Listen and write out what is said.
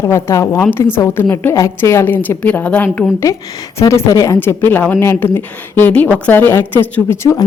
తర్వాత వామిటింగ్స్ అవుతున్నట్టు యాక్ట్ చేయాలి అని చెప్పి రాధా అంటూ ఉంటే సరే సరే అని చెప్పి లావణ్య అంటుంది. ఏది ఒకసారి యాక్ట్ చేసి చూపించు.